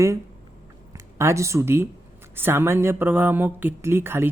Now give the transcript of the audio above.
આજ સુધી સામાન્ય પ્રવાહમાં કેટલી ખાલી